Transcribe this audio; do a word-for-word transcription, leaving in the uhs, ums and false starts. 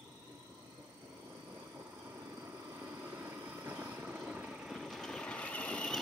(no speech)